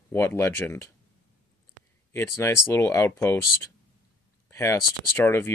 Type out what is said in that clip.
What legend? Its nice little outpost. Past start of